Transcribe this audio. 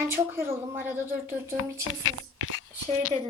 Ben çok yoruldum. Arada durdurduğum için siz şey dedim.